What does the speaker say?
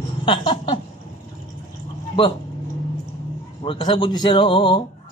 Ba. Murag kasabot yun siya, oo.